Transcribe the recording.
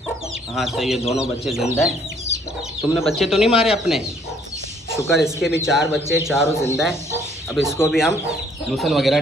हाँ सही है, दोनों बच्चे जिंदा हैं। तुमने बच्चे तो नहीं मारे अपने? शुक्र इसके भी 4 बच्चे, चारों जिंदा हैं। अब इसको भी हम लूसन वगैरह।